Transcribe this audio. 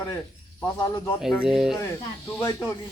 এই যে।